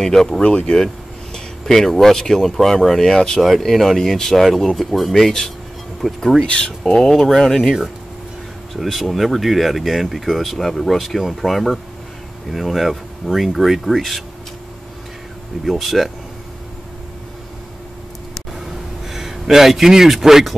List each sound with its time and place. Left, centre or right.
0.0 s speech: centre
0.4 s speech: left
1.3 s speech: centre
3.3 s speech: centre
6.4 s speech: left
6.8 s speech: centre
8.8 s speech: centre
15.6 s speech: centre
19.0 s speech: centre